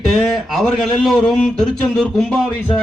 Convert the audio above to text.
அவர்கள் எல்லோரும் திருச்செந்தூர் கும்பாபிஷ.